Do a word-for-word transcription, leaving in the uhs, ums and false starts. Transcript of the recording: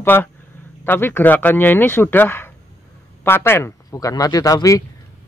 Apa, tapi gerakannya ini sudah paten, bukan mati tapi.